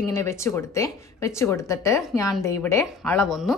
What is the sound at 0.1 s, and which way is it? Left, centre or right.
Speech, centre.